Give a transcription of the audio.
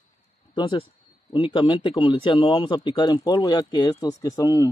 Entonces, únicamente, como les decía, no vamos a aplicar en polvo, ya que estos que son